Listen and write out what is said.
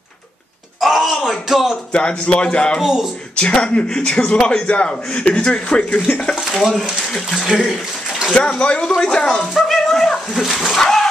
Oh my god! Dan, just lie down. Balls. Dan, just lie down. If you do it quickly. 1, 2, 3. Dan, lie all the way down.